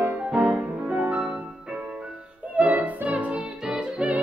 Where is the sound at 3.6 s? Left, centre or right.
Centre.